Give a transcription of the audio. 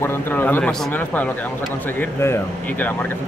Acuerdo entre los dos más o menos para lo que vamos a conseguir y que la marca.